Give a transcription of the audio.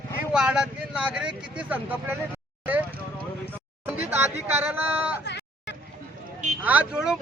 की वार्डातील नागरिक किती संतपलेले आहे. संबंधित अधिकाऱ्याला हात जोडून.